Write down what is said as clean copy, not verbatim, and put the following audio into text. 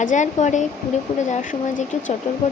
বাজার করে ঘুরে ঘুরে যাওয়ার সময় যে একটু চটর।